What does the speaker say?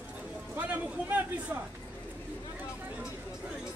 Bana mukuume empisa.